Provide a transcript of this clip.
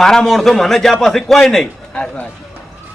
મારા માણસો મને જ્યાં પછી કોઈ નહીં. હાચું, હાચું.